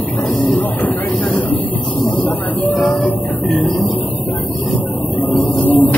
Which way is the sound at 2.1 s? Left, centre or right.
Left.